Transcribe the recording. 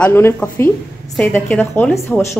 اللون الكافيه ساده كده خالص. هو الشغل.